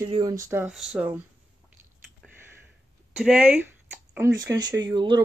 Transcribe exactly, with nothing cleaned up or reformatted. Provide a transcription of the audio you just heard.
To do and stuff, so today I'm just gonna show you a little.